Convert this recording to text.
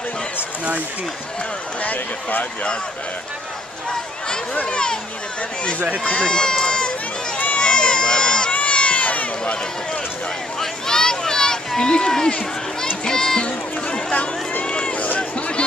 No, you can't. Take it 5 yards back. Good. We need a better Exactly. Number 11. I don't know why they put this guy. Illegal motion against the 5.